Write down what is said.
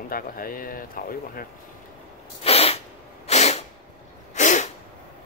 Chúng ta có thể thổi vào ha.